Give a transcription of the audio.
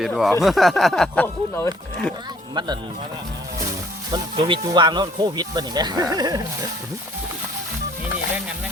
ดบ่ โคคุณเอา มันนั่น มันโควิดจูวางเนาะ โควิดบัดนี้แหม นี่ แบ่งกัน แบ่